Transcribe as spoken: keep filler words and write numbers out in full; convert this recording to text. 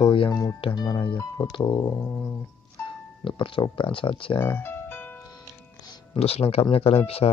Yang mudah mana ya, foto untuk percobaan saja. Untuk selengkapnya kalian bisa.